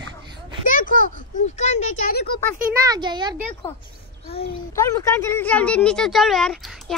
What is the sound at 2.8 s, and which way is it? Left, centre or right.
Speech, centre.